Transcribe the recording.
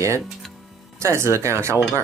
盐，再次盖上砂锅盖。